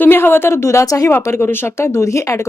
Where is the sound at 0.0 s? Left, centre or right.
Left.